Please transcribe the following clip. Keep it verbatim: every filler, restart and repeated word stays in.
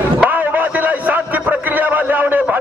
माओवादीलाई शान्ति प्रक्रियामा ल्याउने।